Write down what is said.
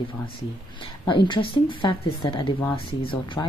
Adivasi. Now, interesting fact is that Adivasis or